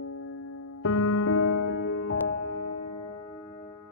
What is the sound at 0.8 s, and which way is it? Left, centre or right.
Music, left.